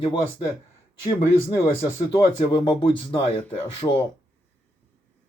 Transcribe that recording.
Власне, чим різнилася ситуація, ви, мабуть, знаєте, що.